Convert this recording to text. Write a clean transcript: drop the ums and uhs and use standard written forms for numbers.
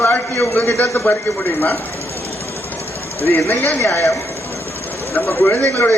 வாழ்க்கையை உங்ககிட்ட இருந்து பறிக்க முடியுமா? இது என்னையா நியாயம்? நம்ம குழந்தைங்களுடைய.